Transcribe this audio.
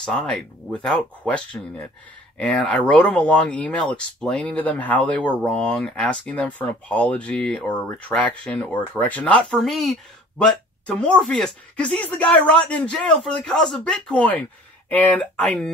Side without questioning it. And I wrote them a long email explaining to them how they were wrong, asking them for an apology or a retraction or a correction. Not for me, but to Morpheus, because he's the guy rotting in jail for the cause of Bitcoin. And I